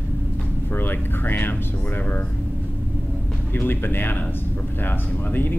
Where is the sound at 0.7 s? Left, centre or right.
Left.